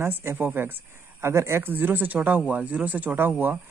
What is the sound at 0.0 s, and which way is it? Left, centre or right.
Speech, right.